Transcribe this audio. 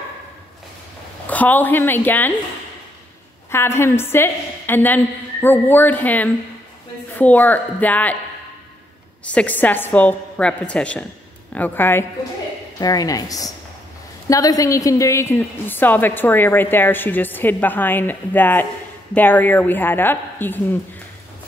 Call him again, have him sit, and then reward him for that successful repetition. Okay? Very nice. Another thing you can do, you saw Victoria right there. She just hid behind that barrier we had up. You can